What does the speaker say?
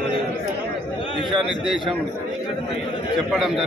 దిశానిర్దేశం చెప్పడం.